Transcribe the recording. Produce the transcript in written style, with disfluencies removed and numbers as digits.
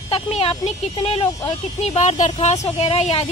तक में आपने कितनी बार दरखास्त वगैरह या?